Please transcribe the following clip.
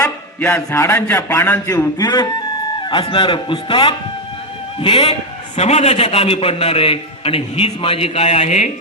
या झाडांच्या पानांचे उपयोग असणार पुस्तक हे समाजाच्या कामी पडणार आहे. आणि हीच माझी काय आहे?